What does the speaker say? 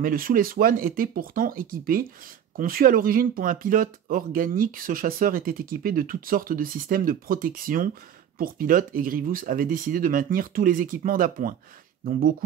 Mais le Soulless One était pourtant équipé. Conçu à l'origine pour un pilote organique, ce chasseur était équipé de toutes sortes de systèmes de protection pour pilotes et Grievous avait décidé de maintenir tous les équipements d'appoint, dont beaucoup